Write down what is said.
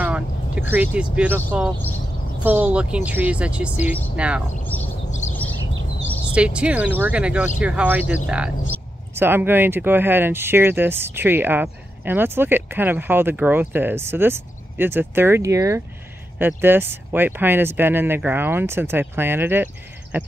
To create these beautiful, full looking trees that you see now. Stay tuned, we're going to go through how I did that. So I'm going to go ahead and shear this tree up, and let's look at kind of how the growth is. So this is the third year that this white pine has been in the ground since I planted it. I